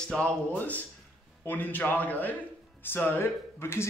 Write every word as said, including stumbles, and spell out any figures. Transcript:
Star Wars or Ninjago. So, because